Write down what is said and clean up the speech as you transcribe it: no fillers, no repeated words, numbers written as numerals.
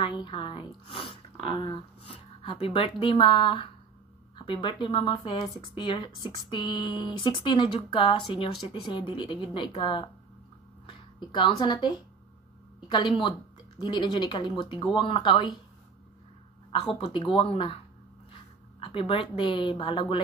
Hi, hi. Happy birthday, Ma. Happy birthday, Mama Fe. 60 years, 60, 60 na jud ka, senior citizen, dili na jud na ika unsa na te? Ikalimod. Dili na jud ikalimod. Tiguang na ka oy. Ako po tiguang na. Happy birthday. Bahala.